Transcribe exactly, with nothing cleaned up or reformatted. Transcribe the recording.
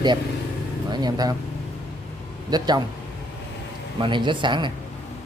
Đẹp. Đó, anh em thấy không? Rất trong, màn hình rất sáng này.